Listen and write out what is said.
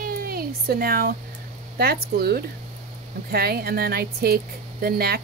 Yay! So now that's glued, okay? And then I take the neck.